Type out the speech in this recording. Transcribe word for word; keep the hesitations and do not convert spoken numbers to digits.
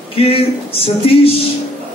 कि Satish.